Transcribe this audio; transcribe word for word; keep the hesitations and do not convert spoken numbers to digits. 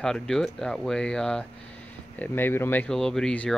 How to do it. That way uh, it, maybe it'll make it a little bit easier.